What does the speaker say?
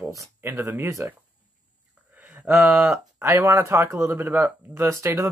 Into the music. I want to talk a little bit about the state of the